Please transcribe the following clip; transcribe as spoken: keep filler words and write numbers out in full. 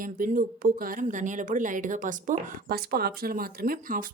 పిండి, ఉప్పు, కారం, ధనియాల పొడి, లైట్గా పసుపు. పసుపు ఆప్షనల్ మాత్రమే. హాఫ్.